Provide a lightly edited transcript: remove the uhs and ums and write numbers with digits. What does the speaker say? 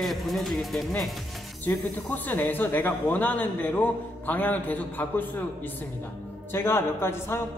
보내주기 때문에 Zwift 코스 내에서 내가 원하는 대로 방향을 계속 바꿀 수 있습니다. 제가 몇 가지 사용법